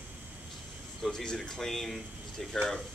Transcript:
So it's easy to clean, easy to take care of.